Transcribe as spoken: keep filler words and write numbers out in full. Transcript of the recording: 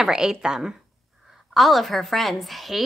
Never ate them. All of her friends hated.